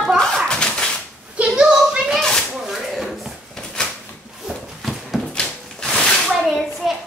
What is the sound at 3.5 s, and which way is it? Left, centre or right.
Drawer open or close, centre.